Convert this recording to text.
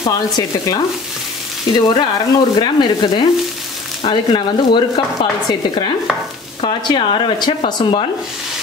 பால் சேர்த்துக்கலாம். இது ஒரு 600 கிராம் இருக்குது. அதுக்கு நான் வந்து 1 கப் பால் சேர்த்துக்கிறேன். காய்ச்சி ஆற வச்ச பசும்பால்.